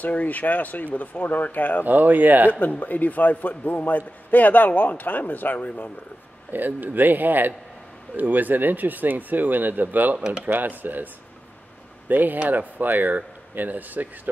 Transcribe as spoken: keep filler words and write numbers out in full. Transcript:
Series chassis with a four-door cab. Oh, yeah. Pittman eighty-five foot boom. I, they had that a long time, as I remember. And they had, it was an interesting, too, in the development process. They had a fire in a six-story.